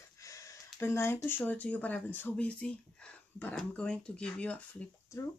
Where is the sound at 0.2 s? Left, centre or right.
Left.